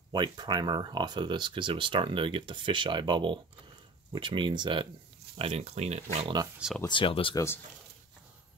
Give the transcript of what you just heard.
white primer off of this because it was starting to get the fisheye bubble, which means that I didn't clean it well enough. So let's see how this goes.